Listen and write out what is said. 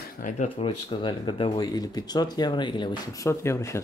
Айдат вроде сказали годовой или 500 евро, или 800 евро. Сейчас.